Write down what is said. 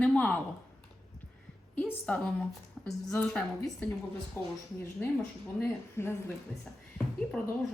Немало. І ставимо, залишаємо відстань обов'язково ж між ними, щоб вони не злиплися. І продовжуємо.